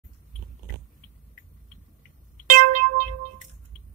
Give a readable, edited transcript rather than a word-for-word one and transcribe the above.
(no speech)